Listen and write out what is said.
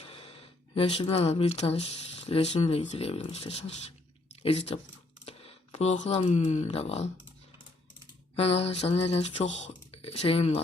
Resimler var. Bir tane resim de yükleyebilirim isterseniz. Edit yap. Program da var. Ben arkadaşlar nedense çok şeyim var.